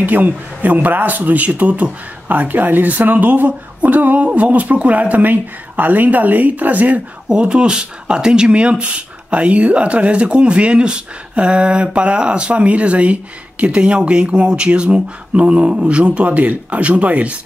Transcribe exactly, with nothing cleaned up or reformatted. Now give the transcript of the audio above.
Que é um, é um braço do Instituto ali de Sananduva, onde vamos procurar também, além da lei, trazer outros atendimentos aí através de convênios eh, para as famílias aí que tem alguém com autismo no, no, junto a dele, junto a eles.